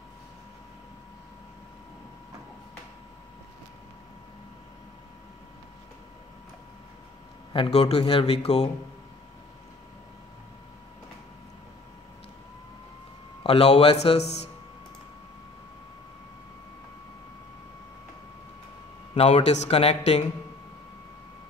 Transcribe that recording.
And go to here we go. Allow access. Now it is connecting.